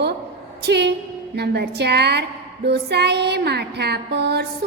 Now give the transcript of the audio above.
છે. નંબર 4, ડોસાએ માથા પર શું